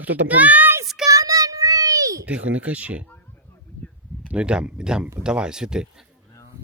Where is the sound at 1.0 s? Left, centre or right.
Right.